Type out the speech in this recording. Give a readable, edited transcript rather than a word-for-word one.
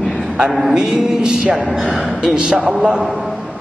And we shall, inshallah,